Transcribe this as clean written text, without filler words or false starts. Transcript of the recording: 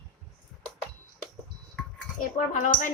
এরপর ভালোভাবে।